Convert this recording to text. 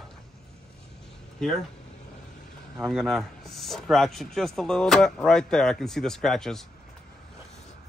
Here, I'm gonna scratch it just a little bit right there. I can see the scratches.